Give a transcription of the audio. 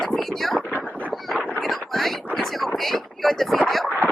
The video? You don't mind? Is it okay? You're in the video?